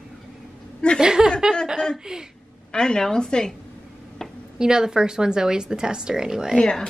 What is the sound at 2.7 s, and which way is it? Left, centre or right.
Speech, centre.